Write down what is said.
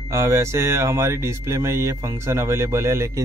वैसे हमारी डिस्प्ले में ये फंक्शन अवेलेबल है, लेकिन